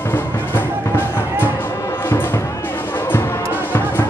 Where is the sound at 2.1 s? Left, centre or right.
Left.